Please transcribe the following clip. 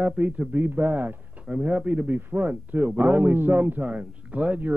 Happy to be back. I'm happy to be front, too, but only sometimes. Glad you're